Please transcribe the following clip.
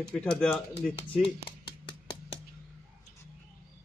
পিঠা দেওয়া দিচ্ছি।